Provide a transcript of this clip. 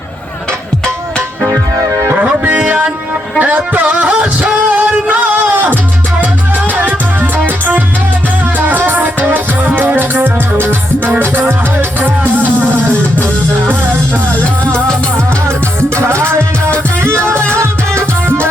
ও বিয়ান এত স্বর্ণ।